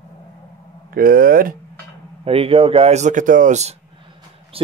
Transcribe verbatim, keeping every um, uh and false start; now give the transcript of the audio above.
Good. There you go, guys. Look at those.